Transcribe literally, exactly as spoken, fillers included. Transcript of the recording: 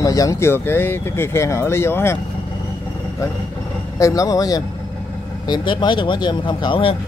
Mà vẫn chừa cái cái, cái khe hở lấy gió ha. Đấy. Êm lắm rồi anh em. Thì em test máy cho quý anh chị em tham khảo ha.